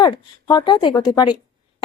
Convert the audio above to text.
হঠাৎ এগোতে পারে।